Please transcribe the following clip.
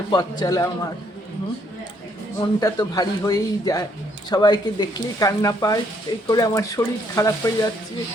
পথ চলা আমার। মনটা তো ভারী হয়েই যায়, সবাইকে দেখলেই কান্না পায়। এই করে আমার শরীর খারাপ হয়ে যাচ্ছে।